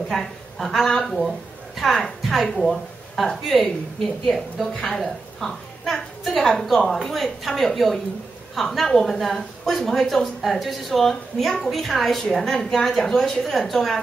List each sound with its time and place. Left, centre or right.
0.1 s a woman's voice: centre